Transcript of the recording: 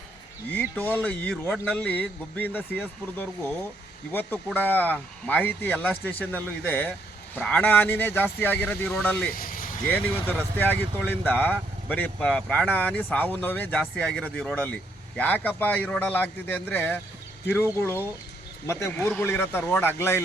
ಈ ಟೋಲ್ ಈ ರೋಡ್ನಲ್ಲಿ ಗುಬ್ಬಿಯಿಂದ CS ಪುರದವರೆಗೂ ಇವತ್ತು ಕೂಡ ಮಾಹಿತಿ ಎಲ್ಲ ಸ್ಟೇಷನ್ನಲ್ಲೂ ಇದೆ. ಪ್ರಾಣಹಾನಿನೇ ಜಾಸ್ತಿ ಆಗಿರೋದು ಈ ರೋಡಲ್ಲಿ. ಏನು ಇವತ್ತು ರಸ್ತೆ ಆಗಿತ್ತೋಳಿಂದ ಬರೀ ಪ್ರಾಣಹಾನಿ, ಸಾವು ನೋವೇ ಜಾಸ್ತಿ ಆಗಿರೋದು ಈ ರೋಡಲ್ಲಿ. ಯಾಕಪ್ಪ ಈ ರೋಡಲ್ಲಿ ಆಗ್ತಿದೆ ಅಂದರೆ, ತಿರುವುಗಳು ಮತ್ತು ಊರುಗಳಿರತ್ತ ರೋಡ್ ಅಗಲ ಇಲ್ಲ.